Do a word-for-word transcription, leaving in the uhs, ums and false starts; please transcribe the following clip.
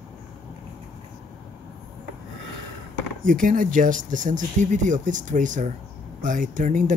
You can adjust the sensitivity of its tracer by turning the